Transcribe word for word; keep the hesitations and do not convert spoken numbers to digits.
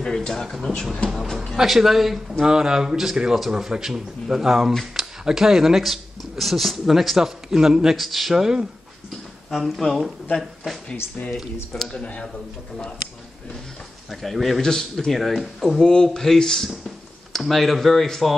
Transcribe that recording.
Very dark. I'm not sure how they'll work out. Actually, they no, no, we're just getting lots of reflection. Mm. But um, okay, the next the next stuff in the next show. Um, well, that, that piece there is, but I don't know how the, what the light's like there. Okay, yeah, we're just looking at a, a wall piece made of very fine.